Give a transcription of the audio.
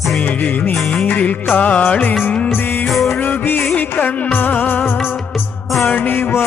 മിഴിനീരിൽ കാളിന്ദിയൊഴുകി കണ്ണാ.